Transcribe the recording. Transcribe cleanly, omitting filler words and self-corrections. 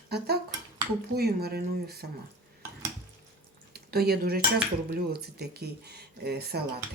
А так купую, мариную сама. То я дуже часто роблю оце такий салатик.